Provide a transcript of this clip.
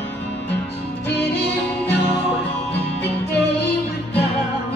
She didn't know the day would come.